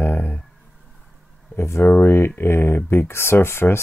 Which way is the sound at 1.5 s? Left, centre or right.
Left.